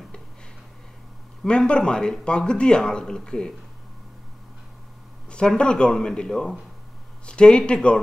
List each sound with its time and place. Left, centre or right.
1.4 s speech: centre
5.3 s speech: centre